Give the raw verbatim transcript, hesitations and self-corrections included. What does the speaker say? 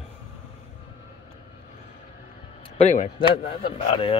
But anyway, that, that's about it.